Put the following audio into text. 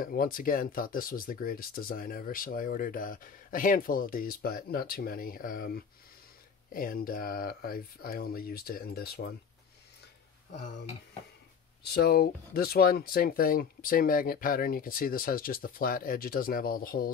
Once again, thought this was the greatest design ever, so I ordered a handful of these, but not too many. I only used it in this one. So this one, same thing, same magnet pattern. You can see this has just the flat edge. It doesn't have all the holes.